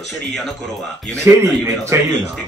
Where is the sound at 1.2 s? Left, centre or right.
Right.